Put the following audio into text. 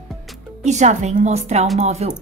E já venho mostrar o móvel.